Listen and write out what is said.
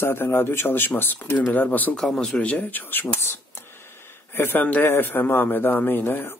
Zaten radyo çalışmaz. Bu düğmeler basılı kalma sürece çalışmaz. FM'de FM, AM'de AM yine.